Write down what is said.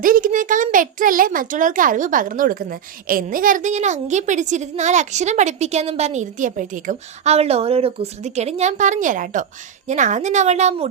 ഇരിക്കുന്നതിനേക്കാളും better അല്ലേ മറ്റുള്ളവർക്ക് അറിവ് പകർന്നു കൊടുക്കുന്നത് എന്ന് കരുതി ഞാൻ അങ്കിയെ പിടിച്ചിരുത്തി നാല് അക്ഷരം പഠിപ്പിക്കാമെന്നും പറഞ്ഞ് ഇരുത്തിയപ്പോഴത്തേക്കും അവളുടെ ഓരോരോ കുസൃതിക്കേട് ഞാൻ പറഞ്ഞുതരാം കേട്ടോ. ഞാൻ ആദ്യം തന്നെ അവളുടെ ആ മുടി